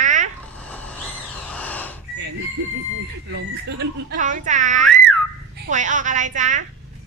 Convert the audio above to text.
เก่ง ลงขึ้น ทองจ๋า หวยออกอะไรจ๊ะ?